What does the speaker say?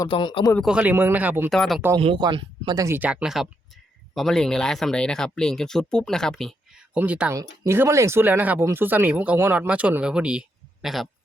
ต้องเอามือไปกดคันเร่งเมืองนะครับผมแต่ว่าต้องต่อหูก่อนมันจังสีจักนะครับ ว่ามันเร่งในหลายส่ำใดนะครับเร่งจนสุดปุ๊บนะครับนี่ผมจะตั้งนี่คือมันเร่งสุดแล้วนะครับผมสุดซ้ำนี่ผมเอาหัวน็อตมาชนไว้พอดีนะครับ